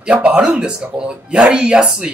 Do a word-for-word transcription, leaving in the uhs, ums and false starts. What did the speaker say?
やっぱあるんですか、このやりやすい。